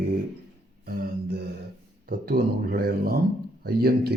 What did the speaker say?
அந்த தத்துவ நூல்களையெல்லாம் ஐயம்.